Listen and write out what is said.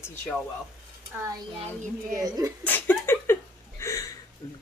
Teach y'all well. Yeah, you did.